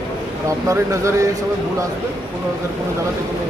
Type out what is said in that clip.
আর আপনারই নজরে এসবে ভুল আসবে, কোনো জায়গাতে কোনো।